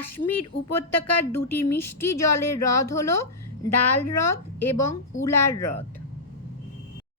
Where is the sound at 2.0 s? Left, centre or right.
Left.